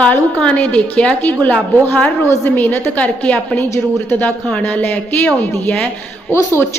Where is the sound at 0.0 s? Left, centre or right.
Centre.